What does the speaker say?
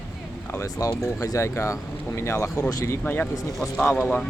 Але, слава Богу, хазяйка поміняла хороші вікна, якісні поставила.